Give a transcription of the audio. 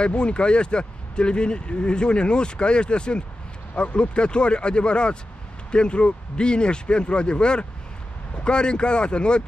Buni ca ăștia televiziune nu, ca ăștia sunt luptători adevărați pentru bine și pentru adevăr, cu care încă o dată noi.